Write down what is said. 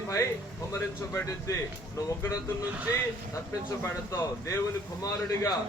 పై కుమ్మరించబడింది. నువ్వు ఉగ్రత నుంచి తప్పించబడతావు. దేవుని కుమారుడిగా.